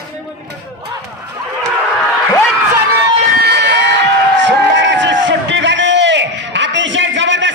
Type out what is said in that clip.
सुंदर अशी सुट्टी झाली, अतिशय जबरदस्त.